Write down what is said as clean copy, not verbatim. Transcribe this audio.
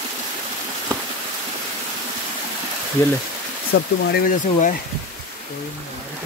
ये ले, सब तुम्हारी वजह से हुआ है।